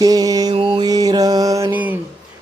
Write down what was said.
உயிரானி.